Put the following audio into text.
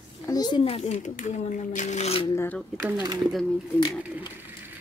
Alisin natin ito. Hindi naman naman yung nilalaro. Ito na lang gamitin natin.